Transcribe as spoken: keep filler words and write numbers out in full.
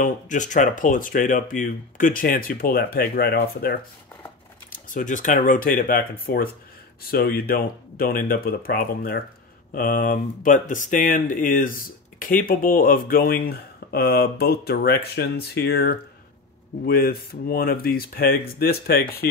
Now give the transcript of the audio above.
Don't just try to pull it straight up. You good chance you pull that peg right off of there. So just kind of rotate it back and forth so you don't, don't end up with a problem there. Um, but the stand is capable of going, uh, both directions here with one of these pegs. This peg here.